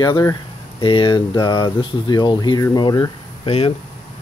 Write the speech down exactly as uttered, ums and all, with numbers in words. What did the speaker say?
Together, and uh, this is the old heater motor fan.